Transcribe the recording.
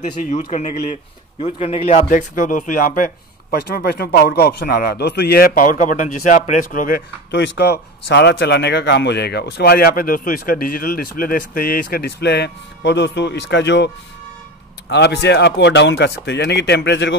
इसे यूज करने के लिए आप देख सकते हो दोस्तों, यहाँ पे फर्स्ट में पावर का ऑप्शन आ रहा है। दोस्तों ये है पावर का बटन, जिसे आप प्रेस करोगे तो इसका सारा चलाने का काम हो जाएगा। उसके बाद यहाँ पे दोस्तों इसका डिजिटल डिस्प्ले देख सकते हैं, ये इसका डिस्प्ले है। और दोस्तों इसका जो आप इसे आप और डाउन कर सकते हैं, यानी कि टेम्परेचर को।